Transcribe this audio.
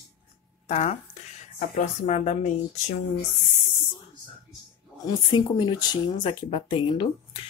Tá? Aproximadamente uns 5 minutinhos aqui batendo.